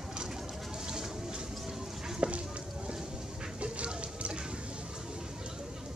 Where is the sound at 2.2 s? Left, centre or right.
Right.